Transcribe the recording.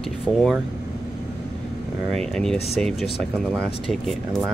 54. All right, I need to save just like on the last ticket.